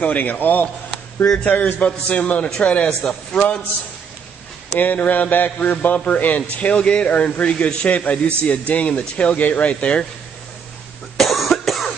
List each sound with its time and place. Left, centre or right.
0.0 s speech: left
0.9 s a sound: centre
1.4 s a man's voice: left
2.9 s a man's voice: centre
3.3 s a man's voice: left
4.7 s a man's voice: left
11.1 s cough: centre